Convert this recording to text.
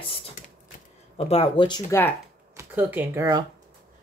About what you got cooking, girl.